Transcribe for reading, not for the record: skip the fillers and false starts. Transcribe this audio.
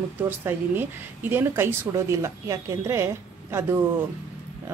ತೋರಿಸ್ತಾ ಇದ್ದೀನಿ. ಇದೇನು ಕೈ ಸುಡೋದಿಲ್ಲ, ಯಾಕೆಂದರೆ ಅದು.